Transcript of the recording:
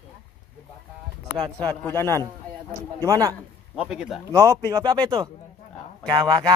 Serat, serat, hujanan. Gimana? Ngopi kita. Ngopi, ngopi apa itu? Kawa.